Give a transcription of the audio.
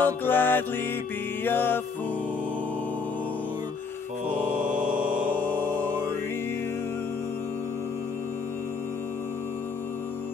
Gladly be a fool for you.